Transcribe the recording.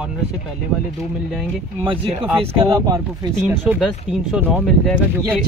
Corner से पहले वाले दो मिल जाएंगे। मस्जिद को फेस कर रहा, पार्क को फेस। 310 309 मिल जाएगा, जो कि।